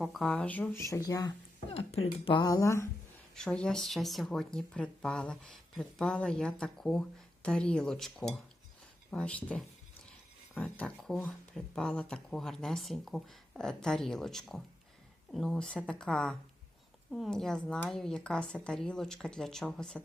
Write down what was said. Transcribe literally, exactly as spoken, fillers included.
Покажу, що я придбала, що я ще сьогодні придбала. Придбала я таку тарілочку. Бачите, таку придбала таку гарнесеньку тарілочку. Ну, це така, я знаю, яка це тарілочка, для чого це.